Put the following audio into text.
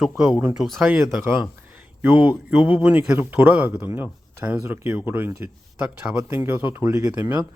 왼쪽과 오른쪽 사이에다가 요 부분이 계속 돌아가거든요. 자연스럽게 요거를 이제 딱 잡아 당겨서 돌리게 되면.